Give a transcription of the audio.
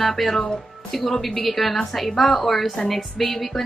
Pero siguro bibigay ko na lang sa iba or sa next baby ko.